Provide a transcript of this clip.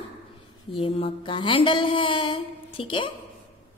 ये मग का हैंडल है, ठीक है।